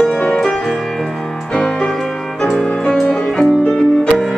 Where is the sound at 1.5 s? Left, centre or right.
Centre.